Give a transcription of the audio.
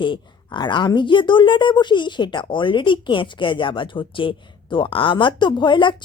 আর আমি যে দোলনাটায় বসি সেটা অলরেডি ক্যাঁচ ক্যাঁচ আওয়াজ হচ্ছে, তো আমার তো ভয় লাগছে।